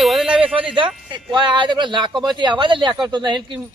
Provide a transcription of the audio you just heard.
ઓને ના વેચવા દીધા. ઓય આ તો પેલા લાખોમાંથી અવાજ જ નીકળતો નહીં કે.